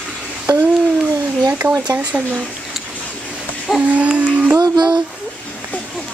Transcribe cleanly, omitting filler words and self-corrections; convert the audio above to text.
哦，你要跟我讲什么？嗯，不不。